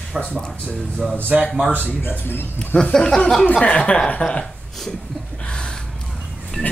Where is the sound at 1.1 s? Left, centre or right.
Right.